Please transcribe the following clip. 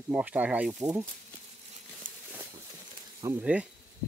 Mostrar já aí o povo. Vamos ver.